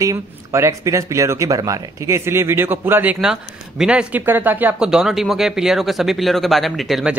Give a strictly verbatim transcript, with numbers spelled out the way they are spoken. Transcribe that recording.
Team और experience प्लेयरों की भरमार है, ठीक है। इसलिए वीडियो को पूरा देखना बिना स्किप करें, ताकि आपको दोनों टीमों के प्लेयरों के सभी प्लेयरों के बारे में डिटेल में।